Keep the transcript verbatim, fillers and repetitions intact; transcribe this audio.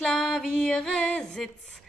Klaviere, Sitz.